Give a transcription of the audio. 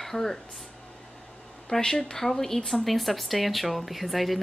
Hurts. But I should probably eat something substantial because I did